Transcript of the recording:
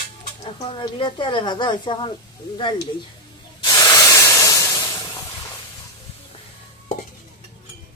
এখন এগুলো তেলে ভাজা হয়েছে, এখন ডাল দিই।